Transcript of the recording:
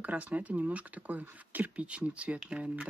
Красный — это немножко такой кирпичный цвет, наверное, да?